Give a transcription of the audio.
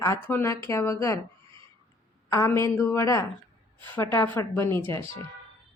આથો નાખ્યા વગર આ મેંદુવડા ફટાફટ બની જશે.